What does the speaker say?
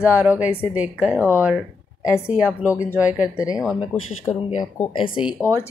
आ रहा होगा इसे देखकर। और ऐसे ही आप लोग एंजॉय करते रहें और मैं कोशिश करूँगी आपको ऐसे ही और।